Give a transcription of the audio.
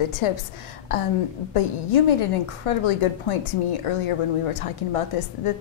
The tips, but you made an incredibly good point to me earlier when we were talking about this, that